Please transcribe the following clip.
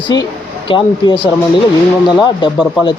Can PSR మండీలో 870 రూపాయలు.